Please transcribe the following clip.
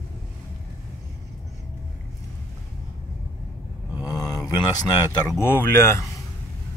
Выносная торговля.